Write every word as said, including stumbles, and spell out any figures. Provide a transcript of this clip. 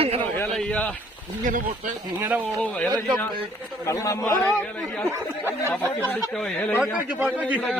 ഏലയ്യ. ഇങ്ങനെ പോട്ടെ. ഇങ്ങനെ പോണു ഏലയ്യ. കള്ളന്മാരെ ഏലയ്യ. ആ പക്കി പിടിച്ചോ ഏലയ്യ. പാക്കാക്കി, പാക്കാക്കി.